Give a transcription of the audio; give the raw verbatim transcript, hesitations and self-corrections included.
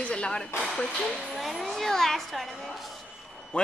Use a lot of equipment. When was your last tournament?